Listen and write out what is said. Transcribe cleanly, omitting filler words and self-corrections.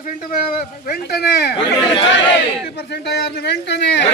వెంటనే, 50% ఐఆర్ని వెంటనే.